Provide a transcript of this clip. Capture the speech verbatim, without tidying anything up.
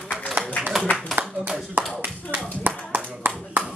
Okay.